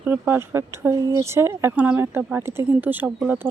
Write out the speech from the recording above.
Perfect হয়ে গিয়েছে। এখন আমি একটা বাটিতে কিন্তু সবগুলো।